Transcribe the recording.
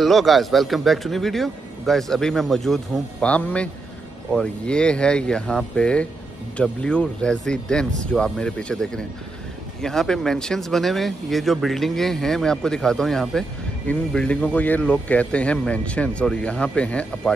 Hello guys, welcome back to new video. Guys अभी मैं मौजूद हूँ पाम में और ये है यहाँ पे W residence जो आप मेरे पीछे देख रहे हैं। यहाँ पे मेंशन्स बने हुए हैं। ये जो बिल्डिंगें हैं मैं आपको दिखाता हूँ। यहाँ पे इन बिल्डिंगों को ये लोग कहते हैं मेंशन्स और यहाँ पे हैं।